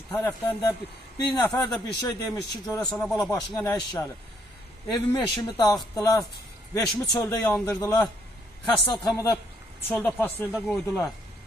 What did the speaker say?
Tərəfdən də bir nəfər də bir şey demir ki, görəsən bala başına nə iş gəlir. Evimi, eşimi dağıtdılar, veşimi çöldə yandırdılar, xəstə atamı da çöldə pasteldə qoydular.